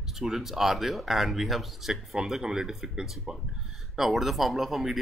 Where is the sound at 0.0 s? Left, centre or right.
Centre.